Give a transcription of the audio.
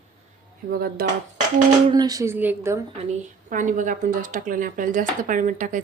हे बघा, डाळ पूर्ण शिजली एकदम. आणि पाणी बघा, आपण जास्त टाकलं नाही, आपल्याला जास्त पाणी टाकायचं.